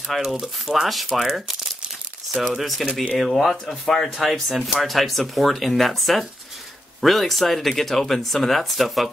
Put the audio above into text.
Titled Flashfire. So there's going to be a lot of fire types and fire type support in that set. Really excited to get to open some of that stuff up.